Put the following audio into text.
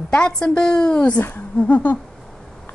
Bats and booze.